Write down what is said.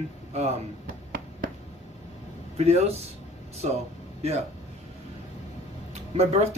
Videos. So, yeah. My birthday.